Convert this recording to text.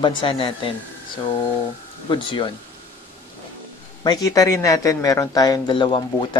Bansa natin. So, goods yun. Makikita rin natin meron tayong dalawang butas.